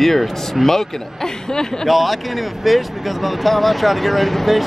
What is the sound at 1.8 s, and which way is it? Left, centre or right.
Speech, centre.